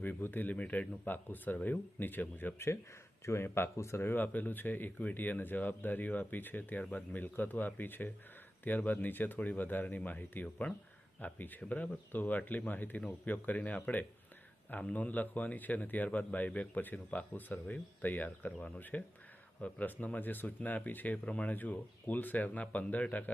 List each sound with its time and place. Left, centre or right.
0.0 s speech: left